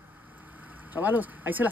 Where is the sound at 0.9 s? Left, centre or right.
Centre.